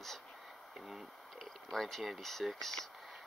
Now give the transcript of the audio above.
In 1986.